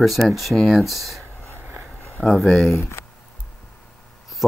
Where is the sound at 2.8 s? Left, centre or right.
Left.